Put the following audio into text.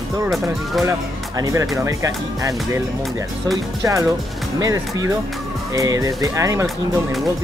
Todos los restaurantes sin cola a nivel Latinoamérica y a nivel mundial. Soy Chalo, me despido desde Animal Kingdom en Walt.